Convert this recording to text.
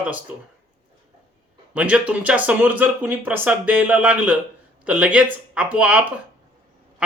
असतो. म्हणजे तुमच्या समोर जर कुणी प्रसाद द्यायला लागलं तर लगेच आपोआप.